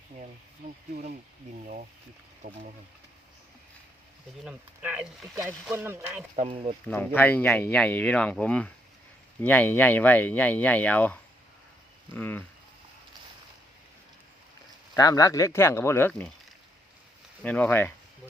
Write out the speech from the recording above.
แม่นมันอยู่น้ำดินเหนียวขี้ตมมัน จะอยู่น้ำนายไก่ก้นน้ำนาย ตำรวจ น้องไผ่ใหญ่ใหญ่พี่น้องผม ใหญ่ใหญ่ไว้ใหญ่ใหญ่เอา ตามหลักเล็กแท่งกับบ่เลิกนี่ แม่นบ่ไผ่ บ่